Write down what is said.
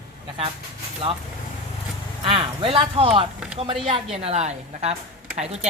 นะครับ ล็อก เวลาถอดก็ไม่ได้ยากเย็นอะไรนะครับ ไขกุญแจ